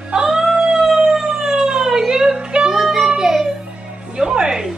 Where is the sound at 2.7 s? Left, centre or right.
Centre.